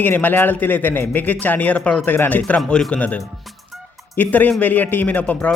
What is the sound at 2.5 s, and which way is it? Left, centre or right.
Speech, centre.